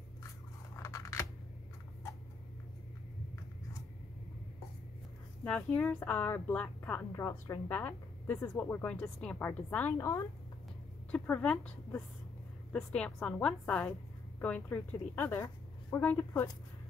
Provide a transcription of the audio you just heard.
Now here's our black cotton drawstring bag. This is what we're going to stamp our design on. To prevent the stamps on one side going through to the other, we're going to put